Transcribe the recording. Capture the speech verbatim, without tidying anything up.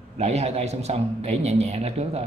Đẩy hai tay song song, đẩy nhẹ nhẹ ra trước thôi.